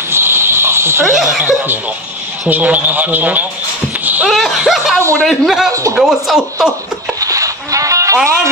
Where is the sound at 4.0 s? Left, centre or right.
Right.